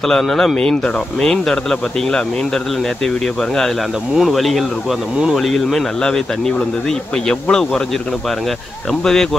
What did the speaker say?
என்னன்னா மெயின் தடம். மெயின் தடத்தில் பார்த்தீங்களா, மெயின் தடத்தில் நேற்றைய வீடியோ பாருங்கள். அதில் அந்த 3 வழிகள் இருக்கும். அந்த 3 வழிகளுமே நல்லாவே தண்ணி விழுந்தது. இப்போ எவ்வளவு குறைஞ்சிருக்குன்னு பாருங்கள். ரொம்பவே.